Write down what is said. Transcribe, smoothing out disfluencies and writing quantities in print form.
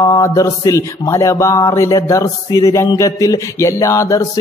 ദർസിൽ, മലബാറിലെ ദർസിൽ രംഗത്തിൽ എല്ലാ ദർസിലും.